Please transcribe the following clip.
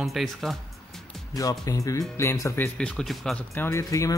है इसका, जो आप कहीं पे भी प्लेन सरफेस पे इसको चिपका सकते हैं। और ये 3 mm।